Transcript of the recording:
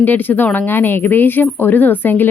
അടിച്ചത് ഉണങ്ങാൻ ഏകദേശം ഒരു ദിവസമെങ്കിലും.